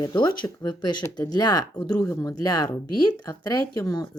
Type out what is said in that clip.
Рядочок ви пишете у другому для робіт, а в третьому.